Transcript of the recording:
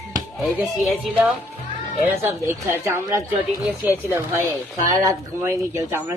এই যে শুয়েছিল এরা সব চামড়ার চটি নিয়ে শুয়েছিল ভয়ে, সারা রাত ঘুমায়নি কেউ, চামড়া।